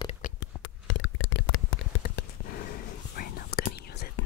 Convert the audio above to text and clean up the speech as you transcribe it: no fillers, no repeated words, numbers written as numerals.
We're not gonna use it.